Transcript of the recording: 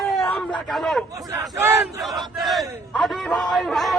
আমরা কেন? আদি ভাই ভাই।